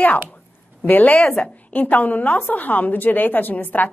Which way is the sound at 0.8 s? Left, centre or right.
Left.